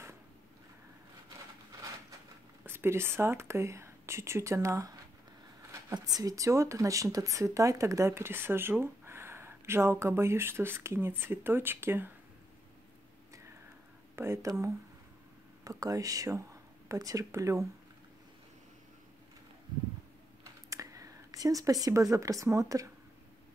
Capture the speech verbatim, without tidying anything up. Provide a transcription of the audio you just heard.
С пересадкой. Чуть-чуть она отцветет, начнет отцветать, тогда пересажу. Жалко, боюсь, что скинет цветочки. Поэтому пока еще потерплю. Всем спасибо за просмотр.